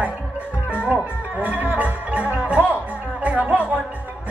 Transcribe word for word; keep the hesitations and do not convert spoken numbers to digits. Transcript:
พ่อ พ่อไปหาพ่อก่อน